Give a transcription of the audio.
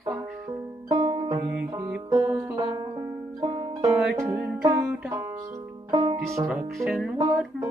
Crushed. People's lives I turned to dust. Destruction what more?